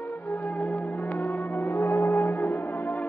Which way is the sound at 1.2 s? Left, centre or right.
Left.